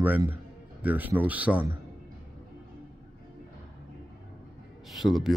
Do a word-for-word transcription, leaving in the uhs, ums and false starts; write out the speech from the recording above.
When there's no sun. So the